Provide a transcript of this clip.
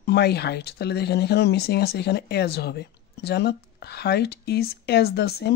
My height. তাহলে দেখেন, এখানেও মিসিং আছে, এখানে অ্যাজ হবে। Jannat height is as the same.